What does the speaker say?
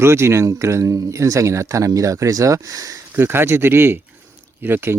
부러지는 그런 현상이 나타납니다. 그래서 그 가지들이 이렇게